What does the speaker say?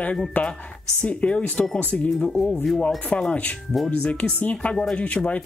Perguntar se eu estou conseguindo ouvir o alto-falante. Vou dizer que sim. Agora a gente vai